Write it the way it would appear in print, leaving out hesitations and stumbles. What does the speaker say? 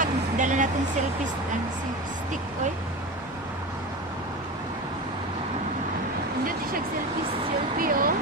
Dala natin selfie stick, oy. Hindi siya selfie, oh.